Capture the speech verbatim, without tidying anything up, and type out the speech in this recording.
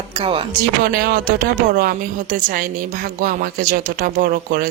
খাওয়া। জীবনে অতটা বড় আমি হতে চাইনি, ভাগ্য আমাকে যতটা বড় করে।